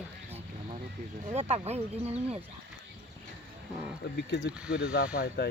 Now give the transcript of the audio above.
বিক্রি ঝুঁকি করে যা পায় তাই।